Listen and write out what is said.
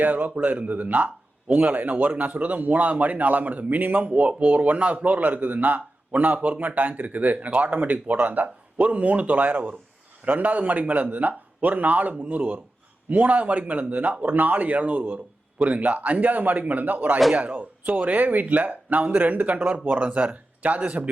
5000 ரூபாக்குள்ள இருந்ததுன்னா உங்களால் என்ன ஒரு நான் சொல்றது மூணாவது மாடி நாலாவது மாடி மினிமம் ஒரு ஒன்றாவது ஃப்ளோரில் இருக்குதுன்னா, ஒன்றாவது ஃப்ளோருக்கு மேலே டேங்க் இருக்குது, எனக்கு ஆட்டோமேட்டிக் போடுறா இருந்தால் ஒரு 3900 வரும். ரெண்டாவது மாடிக்கு மேலே இருந்ததுன்னா ஒரு 4300 வரும். மூணாவது மாடிக்கு மேலே இருந்ததுன்னா ஒரு 4700 வரும். புரியுதுங்களா? அஞ்சாவது மாடிக்கு மேலே இருந்தால் ஒரு 5000 ரூபா வரும். ஸோ ஒரே வீட்டில் நான் வந்து ரெண்டு கண்ட்ரோலர் போடுறேன் சார், சார்ஜஸ் எப்படி?